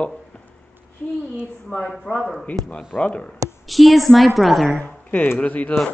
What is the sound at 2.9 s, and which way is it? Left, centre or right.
Speech, left.